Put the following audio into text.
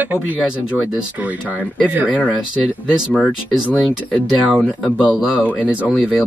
Hope you guys enjoyed this story time. If you're interested, this merch is linked down below and is only available.